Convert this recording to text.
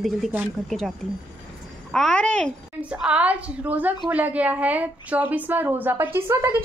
जल्दी जल्दी काम करके जाती हूँ। आ रहे फ्रेंड्स, आज रोज़ा खोला गया है, 24वां रोज़ा, 25वां था कि।